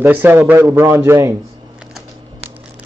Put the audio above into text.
They celebrate LeBron James.